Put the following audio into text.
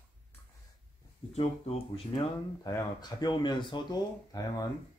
이쪽도 보시면 다양한 가벼우면서도 다양한